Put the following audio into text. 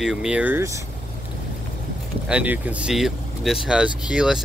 View mirrors, and you can see this has keyless